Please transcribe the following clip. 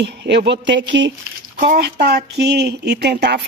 Eu vou ter que cortar aqui e tentar.